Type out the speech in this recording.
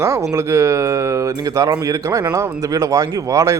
உங்களுக்கு நீங்கள் தாராளமாக இருக்கலாம். இல்லைன்னா இந்த வீடை வாங்கி வாடகை.